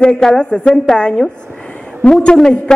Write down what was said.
Décadas, 60 años, muchos mexicanos.